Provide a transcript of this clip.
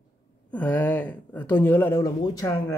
Đấy, tôi nhớ là đâu là mỗi trang.